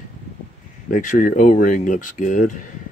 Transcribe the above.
Make sure your O-ring looks good.